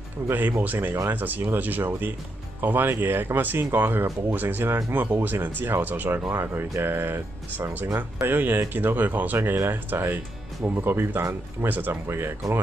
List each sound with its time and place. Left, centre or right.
0.3 s speech: right
6.3 s speech: right
9.4 s speech: right
11.9 s speech: right